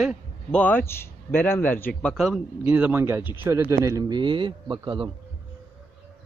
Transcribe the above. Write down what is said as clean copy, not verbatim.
Bu ağaç beren verecek. Bakalım yine zaman gelecek. Şöyle dönelim bir bakalım.